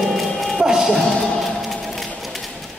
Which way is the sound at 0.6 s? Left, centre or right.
Centre.